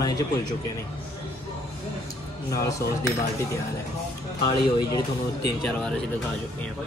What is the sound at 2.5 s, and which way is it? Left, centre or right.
Speech, centre.